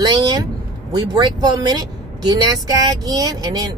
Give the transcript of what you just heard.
Land, we break for a minute, get in that sky again, and then